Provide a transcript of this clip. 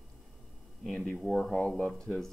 Andy Warhol loved his